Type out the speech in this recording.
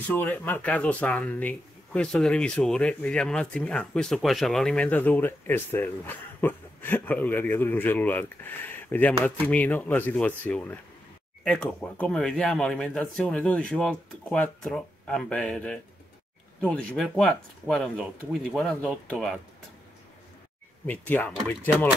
Televisore marcato Sunny. Questo televisore, vediamo un attimo, ah, questo qua c'ha l'alimentatore esterno, il caricatore di un cellulare. Vediamo un attimino la situazione. Ecco qua, come vediamo, alimentazione 12 volt 4 ampere, 12 per 4 48, quindi 48 watt. Mettiamo la